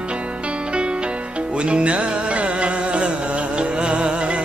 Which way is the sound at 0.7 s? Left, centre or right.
Right.